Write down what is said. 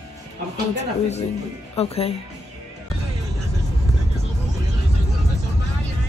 I'm gonna fix it. Okay.